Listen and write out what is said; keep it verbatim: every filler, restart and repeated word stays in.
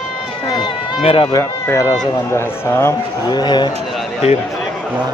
मेरा प्यारा सा बंदा हसाम ये है। फिर।